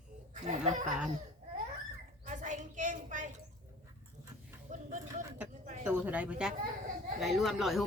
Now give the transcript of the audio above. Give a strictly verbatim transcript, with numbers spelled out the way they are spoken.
นี่เอาปลา เอาใส่กางเกงไป บึ้นบึ้นบึ้น ตูเท่าไรบ่จ๊ะไหลรวมร้อยหก